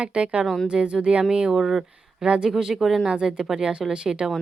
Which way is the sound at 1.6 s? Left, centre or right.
Centre.